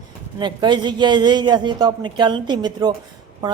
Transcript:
અને કઈ જગ્યાએ જઈ રહ્યા છે તો આપણને ખ્યાલ નથી મિત્રો. પણ.